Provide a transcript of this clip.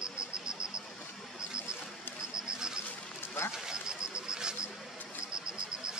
បាទ។